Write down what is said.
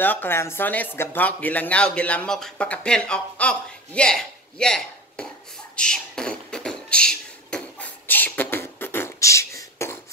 Lansones, gabok, gilangaw, gilamok, pakapen, ok, ok. Yeah, yeah.